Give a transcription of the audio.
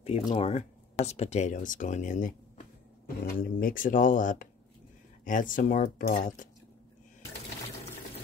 A few more potatoes going in there. I'm going to mix it all up. Add some more broth.